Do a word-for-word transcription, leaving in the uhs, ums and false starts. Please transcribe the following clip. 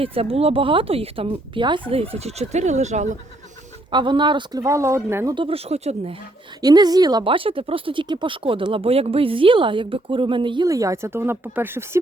Було багато, їх там п'ять, здається, чи чотири лежало. А вона розклювала одне. Ну, добре ж хоч одне. І не з'їла, бачите, просто тільки пошкодила. Бо якби з'їла, якби кури в мене їли яйця, то вона, по-перше, всі.